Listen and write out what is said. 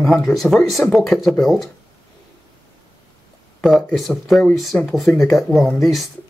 100. It's a very simple kit to build, but it's a very simple thing to get wrong. These